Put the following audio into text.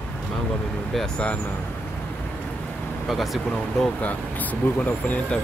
Mama yangu ameniombea sana mpaka siku naondoka asubuhi kwenda kufanya interview.